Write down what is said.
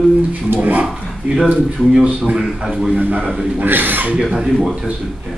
규모와 이런 중요성을 가지고 있는 나라들이 모여서 해결하지 못했을 때.